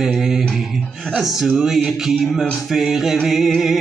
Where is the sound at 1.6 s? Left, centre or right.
Centre.